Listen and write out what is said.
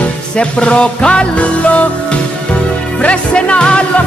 Σε προκαλώ, βρες ένα άλλο.